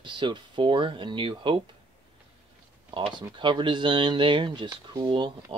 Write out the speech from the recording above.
Episode 4, A New Hope. Awesome cover design there, just cool.